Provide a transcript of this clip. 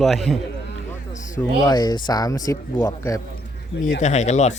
สูง130บวกกับมีแต่ให้กันรอด